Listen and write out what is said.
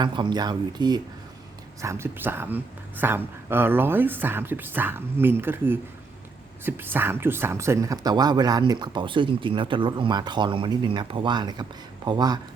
ความยาวอยู่ที่ 33 3 133 มิลก็คือ 13.3 เซนนะครับ แต่ว่าเวลาเหน็บกระเป๋าเสื้อจริงๆ แล้วจะลดลงมาทอนลงมานิดนึงนะ เพราะว่าอะไรครับ เพราะว่า